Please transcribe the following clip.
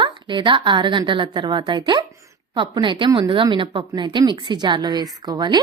లేదా 6 గంటల తర్వాత అయితే పప్పునైతే ముందుగా మినపప్పునైతే మిక్సీ జార్లో వేసుకోవాలి.